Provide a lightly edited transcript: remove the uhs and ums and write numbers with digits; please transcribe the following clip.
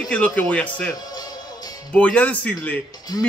¿Qué es lo que voy a hacer? Voy a decirle.